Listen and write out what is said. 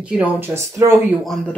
just throw you under